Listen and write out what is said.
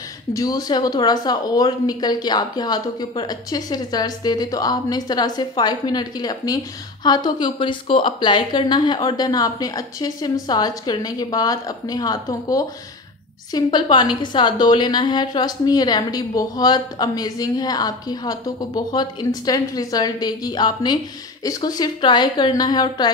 Juice है वो थोड़ा सा और निकल के आपके हाथों के ऊपर अच्छे से रिजल्ट्स दे दे। तो आपने इस तरह से 5 मिनट के लिए अपने हाथों के ऊपर इसको अप्लाई करना है और then आपने अच्छे से मसाज करने के बाद अपने हाथों को सिंपल पानी के साथ धो लेना है। ट्रस्ट मी, ये रेमेडी बहुत अमेजिंग है, आपके हाथों को बहुत इंस्टेंट रिजल्ट देगी। आपने इसको सिर्फ ट्राई करना है और ट्राई।